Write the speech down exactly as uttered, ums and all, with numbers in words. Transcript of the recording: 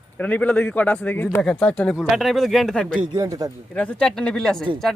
এটা নিপিলে দেখি কটা আছে দেখি। জি দেখেন চারটা নিপুল। চারটা নিপিলে গ্যারান্টি থাকবে। জি গ্যারান্টি থাকবে। এটা হচ্ছে চারটা নিপিলে আছে। চারটা।